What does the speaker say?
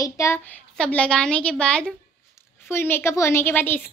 सब लगाने के बाद, फुल मेकअप होने के बाद इस।